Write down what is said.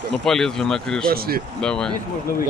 Ну, полезли на крышу. Пошли. Давай. Здесь можно выйти.